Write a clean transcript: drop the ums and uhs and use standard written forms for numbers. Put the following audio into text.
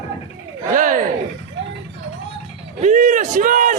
Jai Veer Shivaji.